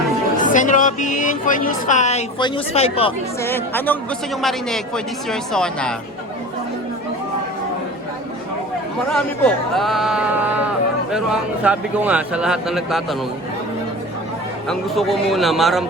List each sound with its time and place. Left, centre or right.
0.3 s a woman's voice: left; by 3.9 s centre
5.3 s speech: centre
9.0 s speech: centre
14.7 s speech: centre